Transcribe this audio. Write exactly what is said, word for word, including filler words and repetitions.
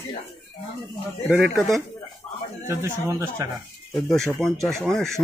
এটা রেট কত? চোদ্দশো পঞ্চাশ টাকা। চোদ্দশো পঞ্চাশ। অনেক।